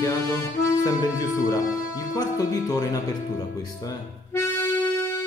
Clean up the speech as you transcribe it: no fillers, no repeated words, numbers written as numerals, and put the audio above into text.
Sempre in chiusura. Il quarto dito ora in apertura questo, eh.